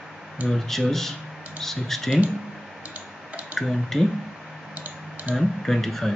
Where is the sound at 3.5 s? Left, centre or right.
Centre.